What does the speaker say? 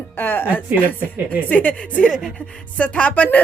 ศิลปิน สถาปนิก